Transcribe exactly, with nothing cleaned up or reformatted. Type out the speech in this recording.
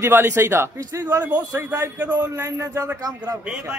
दिवाली सही था? पिछली दिवाली बहुत सही था, इसके तो ऑनलाइन ने ज्यादा काम खराब कर दिया।